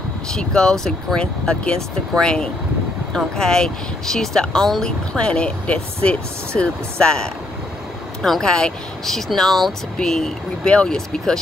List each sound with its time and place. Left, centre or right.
0.3 s speech: centre